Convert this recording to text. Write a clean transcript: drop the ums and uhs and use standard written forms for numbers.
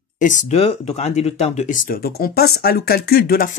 S2, donc عندي le terme de S2. Donc on passe à le calcul de la.